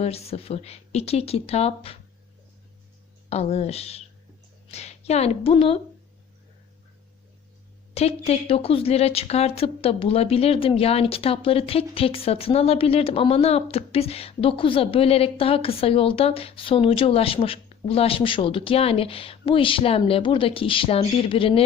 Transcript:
0. 2 kitap alır. Yani bunu tek tek 9 lira çıkartıp da bulabilirdim. Yani kitapları tek tek satın alabilirdim. Ama ne yaptık biz? 9'a bölerek daha kısa yoldan sonuca ulaşmış olduk. Yani bu işlemle buradaki işlem birbirini